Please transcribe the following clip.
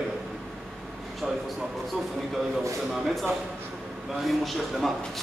אפשר לתפוס מהפרצוף, אני כרגע רוצה מהמצח, ואני מושך למטה.